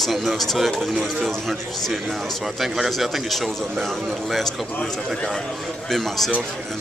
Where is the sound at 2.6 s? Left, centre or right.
Centre.